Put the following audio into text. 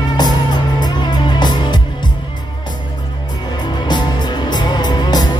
(no speech)